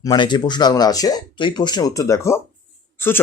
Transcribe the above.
মানে যে প্রশ্নটা আমরা আছে, তো এই প্রশ্নের উত্তর দেখো। সূচনা।